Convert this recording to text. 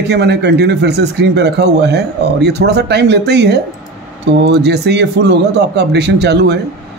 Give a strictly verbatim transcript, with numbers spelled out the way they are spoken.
देखिए मैंने कंटिन्यू फिर से स्क्रीन पे रखा हुआ है और ये थोड़ा सा टाइम लेता ही है, तो जैसे ही ये फुल होगा तो आपका अपडेशन चालू है।